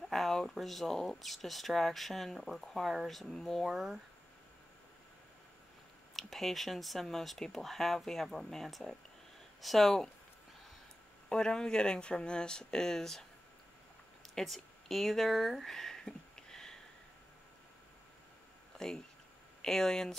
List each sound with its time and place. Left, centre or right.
0.1 s speech: centre
6.1 s speech: centre
11.2 s speech: centre
14.3 s a sound: centre
18.8 s speech: centre